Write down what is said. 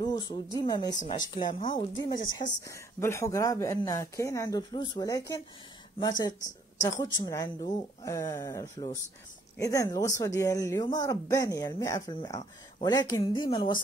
فلوس وديما ما يسمعش كلامها، وديما تتحس بالحقرة بأن كاين عنده الفلوس ولكن ما تاخدش من عنده الفلوس. إذا الوصفة ديال اليوم ربانية 100%، ولكن ديما الوصفة.